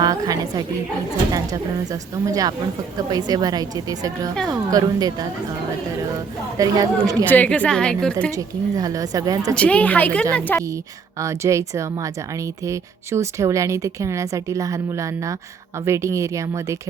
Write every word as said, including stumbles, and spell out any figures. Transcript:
खाण्यासाठी पिझ्झा त्यांच्याकडूनच असतो, म्हणजे आपण फक्त पैसे भरायचे, ते सगळं करून देतात. अ, तर तर ह्याच गोष्टी. आणि तिथे जय कसं हाय करतोय? गेल्यानंतर चेकिंग झालं, सगळ्यांचं चेकिंग झालं, जय, हाय कर ना. जानकी, अ, जयचं, माझं. आणि इथे शूज ठेवले आणि इथे खेळण्यासाठी लहान मुलांना वेटिंग एरियामध्ये खेळ.